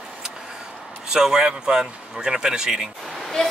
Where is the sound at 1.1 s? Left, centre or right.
Centre.